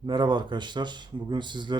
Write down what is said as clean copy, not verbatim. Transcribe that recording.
Merhaba arkadaşlar. Bugün sizlere